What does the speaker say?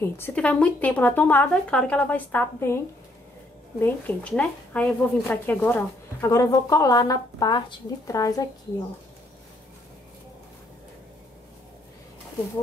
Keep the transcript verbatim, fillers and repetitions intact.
Quente. Se tiver muito tempo na tomada, é claro que ela vai estar bem, bem quente, né? Aí eu vou vir pra aqui agora, ó. Agora eu vou colar na parte de trás aqui, ó. Eu vou